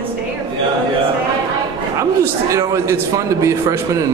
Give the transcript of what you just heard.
I'm just, you know, it's fun to be a freshman.